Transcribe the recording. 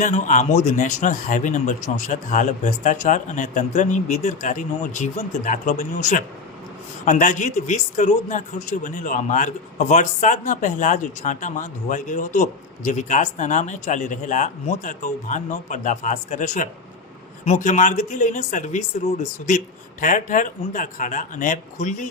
જિલ્લાનો Amod national highway number 64 હાલ ભ્રષ્ટાચાર અને તંત્રની બેદરકારીનો જીવંત દાખલો બન્યો છે. અંદાજિત 20 કરોડના ખર્ચે બનેલો આ માર્ગ વરસાદના પહેલા જ છાંટામાં ધોવાઈ ગયો હતો, જે વિકાસના નામે ચાલી રહેલા મોટા કૌભાંડનો પર્દાફાશ કરે છે. મુખ્ય માર્ગથી લઈને સર્વિસ રોડ સુધી ઠેર ઠેર ઊંડા ખાડા અને ખુલ્લી